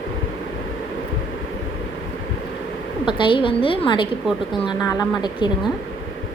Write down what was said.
இப்போ கை வந்து மடக்கி போட்டுக்கோங்க, நாலாக மடக்கிடுங்க.